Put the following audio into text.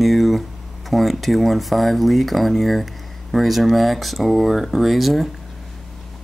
New 0.215 leak on your RAZR MAXX or Razr.